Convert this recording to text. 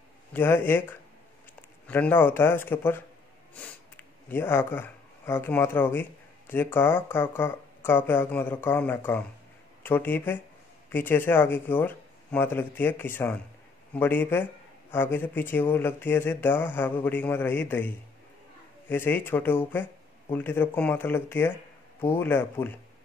जो है एक डंडा होता है, उसके ऊपर ये आ की मात्रा होगी, जैसे का पे आ की मात्रा काम है काम। छोटी पे पीछे से आगे की ओर मात्रा लगती है किसान। बड़ी पे आगे से पीछे वो लगती है जैसे दा, हा पे बड़ी की मात्रा ही दही। ऐसे ही छोटे ऊ पे उल्टी तरफ को मात्रा लगती है पुल है पुल।